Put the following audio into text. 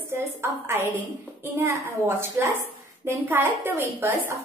Crystals of iodine in a watch glass, then collect the vapors of